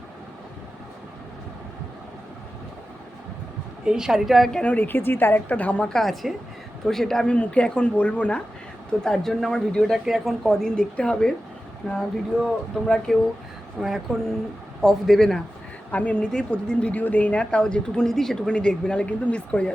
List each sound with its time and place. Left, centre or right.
3.8 s a woman's voice: centre
4.6 s a woman's voice: left
5.8 s a woman's voice: centre
8.9 s a woman's voice: centre
15.9 s a woman's voice: left